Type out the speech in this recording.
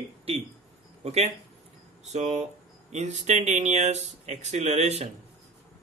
T. Okay, so instantaneous acceleration.